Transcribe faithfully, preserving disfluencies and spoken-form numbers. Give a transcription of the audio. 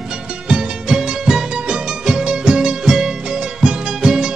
(no speech)